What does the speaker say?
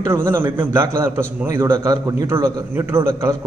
Neutral வந்து நம்ம எப்பயும் பிளாக்ல தான் ரெப்ரசென்ட் பண்ணுவோம். இதோட கலர் கோட், நியூட்ரலோட கலர்.